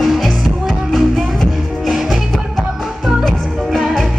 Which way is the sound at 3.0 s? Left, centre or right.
Centre.